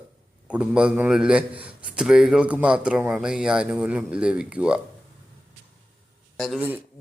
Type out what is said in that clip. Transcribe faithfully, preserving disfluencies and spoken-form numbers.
കുടുംബങ്ങളിലെ സ്ത്രീകൾക്ക് മാത്രമാണ് ഈ ആനുകൂല്യം ലഭിക്കുക. നിലവിൽ.